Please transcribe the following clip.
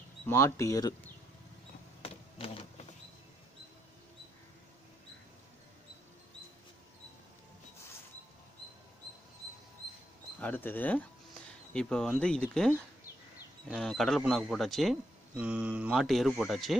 மாட்டு எரு. அடுத்தது இப்போ வந்து இதுக்கு கடலை புண்ணாக்கு போட்டாச்சு, மாட்டு எரு போட்டாச்சு.